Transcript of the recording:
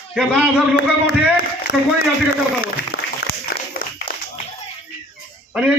या 10,000 लोक मोठे का कोणी याचिका करता होते? आणि.